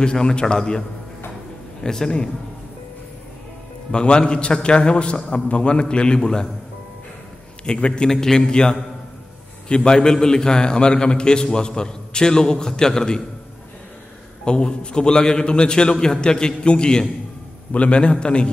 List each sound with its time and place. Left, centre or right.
0.0 s a man's voice: left
3.9 s a man's voice: left
7.6 s a man's voice: left
14.4 s a man's voice: left